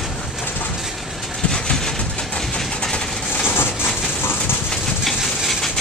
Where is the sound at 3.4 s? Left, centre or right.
Left.